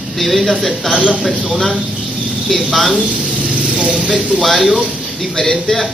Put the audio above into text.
Deben de aceptar las personas que van con un vestuario diferente.